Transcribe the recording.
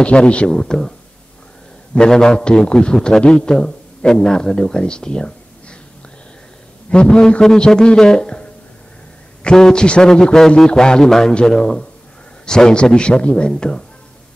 Che ha ricevuto nella notte in cui fu tradito e narra l'Eucaristia. E poi comincia a dire che ci sono di quelli i quali mangiano senza discernimento.